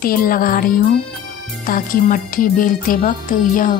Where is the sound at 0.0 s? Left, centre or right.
Left.